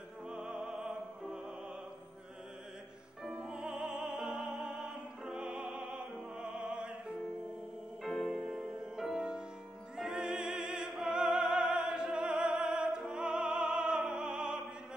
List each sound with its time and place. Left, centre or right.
0.5 s opera: right
3.3 s music: centre
4.6 s opera: centre
8.3 s music: centre
9.9 s opera: centre